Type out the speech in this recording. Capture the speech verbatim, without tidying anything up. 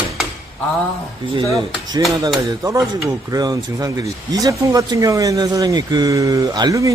아, 진짜요? 이게 이제 주행하다가 이제 떨어지고 그런 증상들이, 이 제품 같은 경우에는 사장님 그 알루미늄.